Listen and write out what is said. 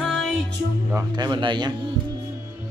Rồi cái bên đây nhé.